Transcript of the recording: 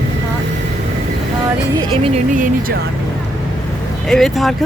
Tarihi Eminönü Yeni Camii. Evet.